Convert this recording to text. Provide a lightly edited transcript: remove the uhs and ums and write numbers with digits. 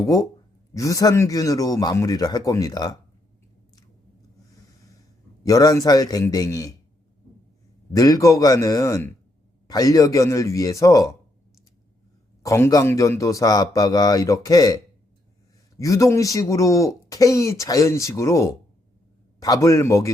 그리고 유산균으로 마무리를 할 겁니다. 11살 댕댕이 늙어가는 반려견을 위해서 건강전도사 아빠가 이렇게 유동식으로 K 자연식으로 밥을 먹이고.